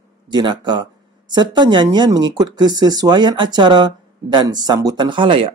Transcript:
jenaka serta nyanyian mengikut kesesuaian acara dan sambutan khalayak.